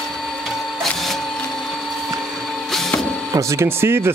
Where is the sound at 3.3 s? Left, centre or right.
Right.